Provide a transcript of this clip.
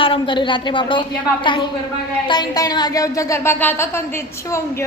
આરામ કર્યો રાત્રે બાપડો. 3-3 વાગે ગરબા ગાતા હતા ને તે શું ઊંઘ્યો.